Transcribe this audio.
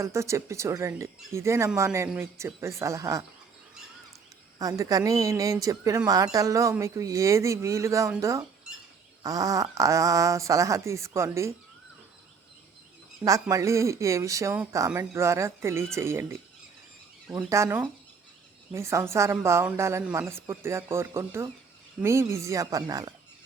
చెప్పి చూడండి. ఇదేనమ్మా నేను మీకు చెప్పే సలహా. అందుకని నేను చెప్పిన మాటల్లో మీకు ఏది వీలుగా ఉందో ఆ సలహా తీసుకోండి. నాకు మళ్ళీ ఏ విషయం కామెంట్ ద్వారా తెలియచేయండి. ఉంటాను. మీ సంసారం బాగుండాలని మనస్ఫూర్తిగా కోరుకుంటూ మీ విజయ పన్నాల.